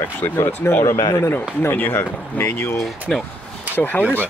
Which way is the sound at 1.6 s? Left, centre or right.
Left.